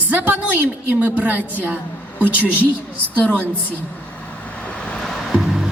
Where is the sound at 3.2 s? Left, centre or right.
Left.